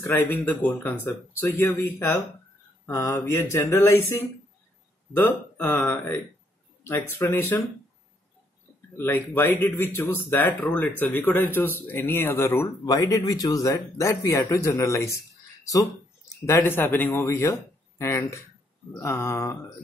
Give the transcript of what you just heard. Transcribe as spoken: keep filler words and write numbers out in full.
Describing the goal concept. So here we have, uh, we are generalizing the uh, explanation, like why did we choose that rule itself? We could have choose any other rule. Why did we choose that? That we have to generalize. So that is happening over here, and uh,